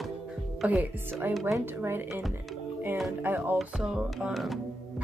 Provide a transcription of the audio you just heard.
Okay, so I went right in and I also